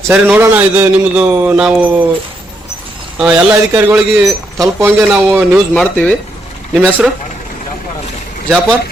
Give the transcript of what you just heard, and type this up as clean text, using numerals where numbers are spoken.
ಸರಿ, ನೋಡೋಣ. ಇದು ನಿಮ್ಮದು ನಾವು ಎಲ್ಲ ಅಧಿಕಾರಿಗಳಿಗೆ ತಲುಪುವಂಗೆ ನಾವು ನ್ಯೂಸ್ ಮಾಡ್ತೀವಿ. ನಿಮ್ಮ ಹೆಸರು? ಜಾಫರ್.